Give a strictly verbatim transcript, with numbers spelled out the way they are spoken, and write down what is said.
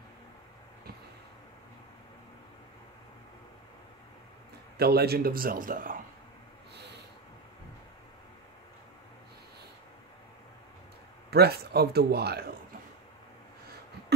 The Legend of Zelda. Breath of the Wild.